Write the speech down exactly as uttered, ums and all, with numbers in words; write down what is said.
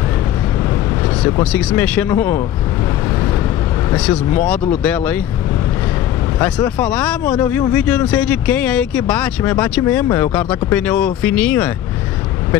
Se eu conseguisse mexer no... nesses módulos dela aí. Aí você vai falar, ah, mano, eu vi um vídeo não sei de quem aí que bate, mas bate mesmo, é. O cara tá com o pneu fininho, é. O